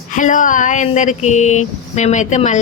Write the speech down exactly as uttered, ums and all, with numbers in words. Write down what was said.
Hello hi అందరికీ. మేమైతే మళ్ళీ.